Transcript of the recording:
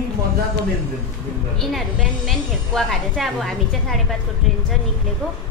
मजाको। यिनीहरू बिहान बिहान ठेकुवा खाँदैछ। अब हामी चाहिँ 5:30को ट्रेन छ निक्लेको।